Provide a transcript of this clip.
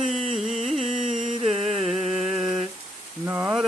রে। নর।